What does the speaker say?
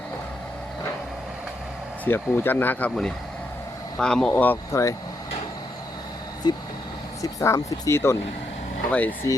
เสียปูจัดหนักครับมื้อนี้ ปาล์มเอาออกเท่าไหร่10 13 14ต้นเอาไว้4